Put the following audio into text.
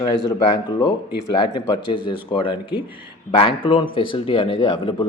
Nationalised బ్యాంకులో ఈ ఫ్లాట్ని purchase చేసుకోవడానికి bank loan facility అనేది అవైలబుల్.